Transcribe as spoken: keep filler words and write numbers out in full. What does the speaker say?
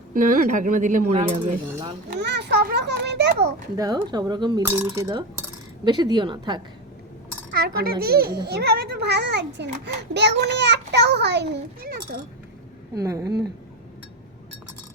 না না, ঢাকনা দিলে মরে যাবে। না, সব রকমই দেবো। দাও, সব রকম মিলিয়ে মিশিয়ে দাও, বেশি দিও না, থাক। আর কটা দিই? এভাবে তো ভালো লাগছে না, বেগুনি একটাও হয়নি, তাই না তো? না না।